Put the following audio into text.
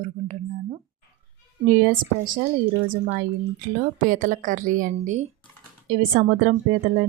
కోరుకుంటున్నాను. New year special ఈరోజు మా ఇంట్లో పీతల కర్రీ అండి. ఇవి సముద్రం పీతలు.